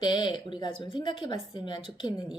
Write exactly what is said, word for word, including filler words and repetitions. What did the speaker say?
때 우리가 좀 생각해 봤으면 좋겠는.